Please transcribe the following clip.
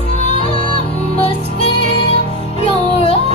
Must feel your.